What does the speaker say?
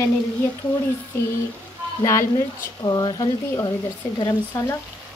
मैंने लिया थोड़ी सी लाल मिर्च और हल्दी और इधर से गरम मसाला।